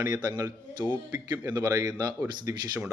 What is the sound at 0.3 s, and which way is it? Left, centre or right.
Speech, right.